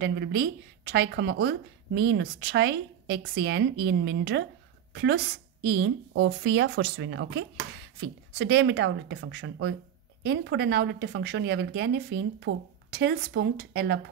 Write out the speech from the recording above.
Den vil blive 3, ud minus 3 x i 1 mindre plus 1 og 4 forsvinder, okay? Fint. Så det er mit afledte funktion. Og ind på den afledte funktion, jeg vil gerne finde på tidspunkt eller på.